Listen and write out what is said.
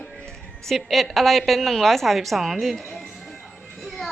11อะไรเป็น132ดิ